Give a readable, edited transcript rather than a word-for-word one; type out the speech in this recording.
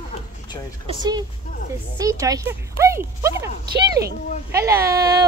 See the seat right here. Hey, look at that killing. Hello.